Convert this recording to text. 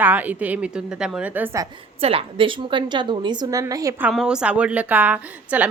इथे मिथुन दादा म्हणत असतात, चला देशमुखांच्या दोन्ही सुनांना हे फार्म हाऊस आवडलं का? चला.